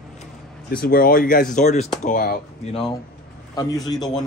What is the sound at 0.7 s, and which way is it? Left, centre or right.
Speech, left.